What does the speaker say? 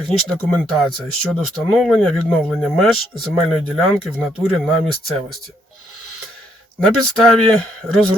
Технічна документація щодо встановлення, відновлення меж земельної ділянки в натурі на місцевості. На підставі